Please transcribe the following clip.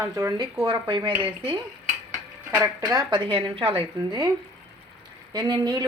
చూడండి, కూర పొయ్యి మీద వేసి కరెక్ట్గా 15 నిమిషాలు అవుతుంది. ఎన్ని నీళ్ళు.